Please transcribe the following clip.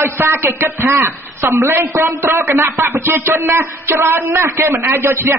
សារគេគិតថាសំឡេងគាំទ្រគណបក្សប្រជាជនណាច្រើនណាស់ គេមិនអាចយកឈ្នះ។